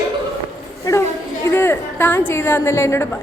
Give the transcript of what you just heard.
എടോ, ഇത് താൻ ചെയ്താന്നല്ലേ എന്നോട്.